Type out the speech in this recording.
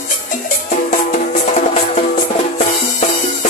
(no speech)